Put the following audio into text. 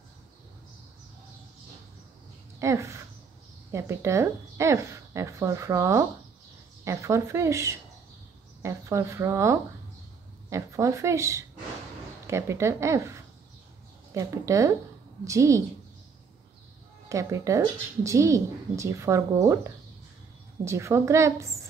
F, capital F, F for frog, F for fish, F for frog, F for fish, capital F, capital G, capital G, G for goat, G for grapes.